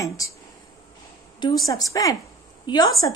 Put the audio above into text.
Do subscribe. Your